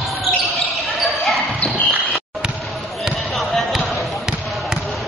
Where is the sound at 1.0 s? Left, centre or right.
Centre.